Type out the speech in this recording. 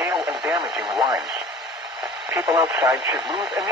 Hail and damaging winds. People outside should move.